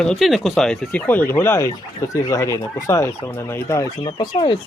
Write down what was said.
Ну, ці не кусаються, ці ходять, гуляють, то ці взагалі не кусаються, вони наїдаються, напасаються.